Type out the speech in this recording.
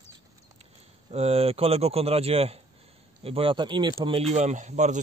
Kolego Konradzie, bo ja tam imię pomyliłem, bardzo